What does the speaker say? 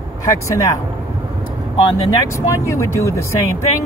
hexanal. On the next one, you would do the same thing.